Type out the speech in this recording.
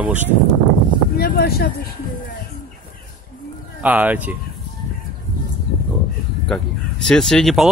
Может. Мне больше обычно нравится. А, эти. Как их? Среднеполосные.